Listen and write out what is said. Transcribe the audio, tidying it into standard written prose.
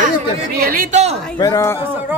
Miguelito. Pero.